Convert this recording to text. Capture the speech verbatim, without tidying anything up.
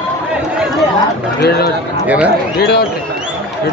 ಏನ?